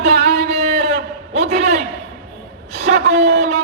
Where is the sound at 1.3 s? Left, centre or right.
Right.